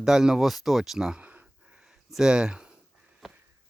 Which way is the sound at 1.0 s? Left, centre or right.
Centre.